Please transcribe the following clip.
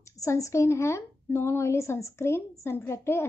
Sunscreen है, non oily sunscreen, sun protective।